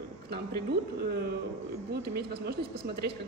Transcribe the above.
К нам придут, будут иметь возможность посмотреть, как